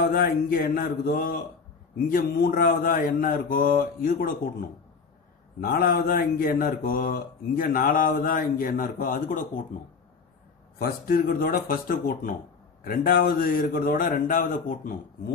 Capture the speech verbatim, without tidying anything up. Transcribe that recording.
இங்கே என்ன இருக்குதோ, இங்கே மூன்றாவதாக என்ன இருக்கோ இது கூட கூட்டணும். நாலாவதாக இங்கே என்ன இருக்கோ, இங்கே நாலாவதாக இங்கே என்ன இருக்கோ அது கூட கூட்டணும். ஃபஸ்ட்டு இருக்கிறதோட ஃபஸ்ட்டை கூட்டணும், ரெண்டாவது இருக்கிறதோட ரெண்டாவதை கூட்டணும்.